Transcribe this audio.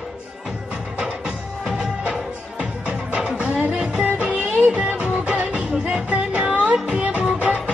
భరత వేదముగ నిరత నాట్యముగ.